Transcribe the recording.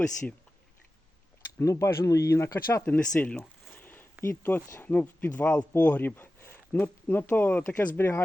Ну, бажано її накачати не сильно. І то, ну, підвал, погріб. Ну, то таке зберігання.